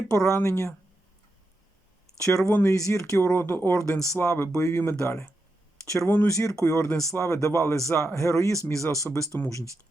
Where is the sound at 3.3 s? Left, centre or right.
Left.